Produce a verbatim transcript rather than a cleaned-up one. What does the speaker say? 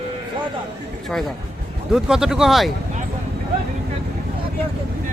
ছয় দাঁত। দুধ কতটুকু হয়?